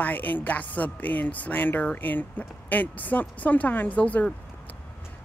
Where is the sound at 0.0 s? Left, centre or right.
Left.